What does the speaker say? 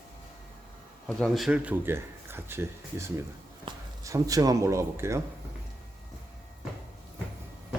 화장실 2개 같이 있습니다. 3층 한번 올라가 볼게요.